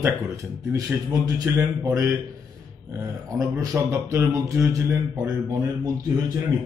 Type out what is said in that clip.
ত্যাগ করেছেন। তিনি সেচ মন্ত্রী ছিলেন, পরে অনগ্রসর দপ্তরের মন্ত্রী হয়েছিলেন, পরে বনের মন্ত্রী হয়েছিলেন।